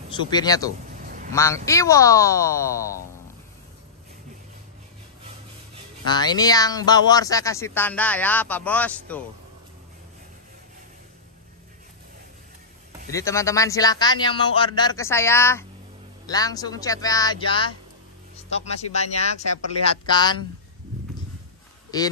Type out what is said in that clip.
Supirnya tuh Mang Iwong. Nah, ini yang bawor saya kasih tanda ya Pak Bos tuh. Jadi teman-teman silahkan yang mau order ke saya, langsung chat WA aja. Stok masih banyak, saya perlihatkan.